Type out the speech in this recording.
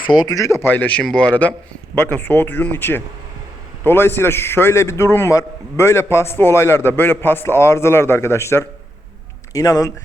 Soğutucuyu da paylaşayım bu arada. Bakın soğutucunun içi. Dolayısıyla şöyle bir durum var. Böyle paslı olaylarda, böyle paslı arızalarda arkadaşlar, İnanın.